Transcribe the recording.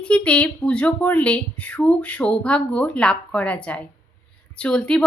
তিথিতে পুজো করলে সুখ সৌভাগ্য লাভ করা যায়। চলতি।